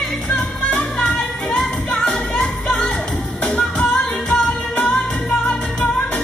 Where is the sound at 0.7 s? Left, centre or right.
Left.